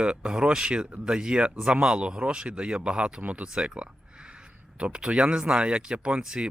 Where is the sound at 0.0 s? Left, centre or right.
Right.